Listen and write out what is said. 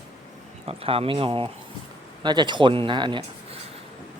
พักเท้าไม่งอ น่าจะชนนะอันเนี้ย